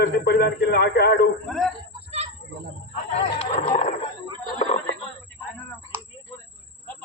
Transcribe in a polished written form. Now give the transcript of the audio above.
Jersey परिधान केलेला हा खेळाडू.